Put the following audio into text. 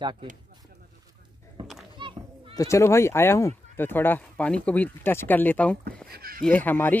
जाके। तो चलो भाई आया हूँ तो थोड़ा पानी को भी टच कर लेता हूँ। ये हमारी।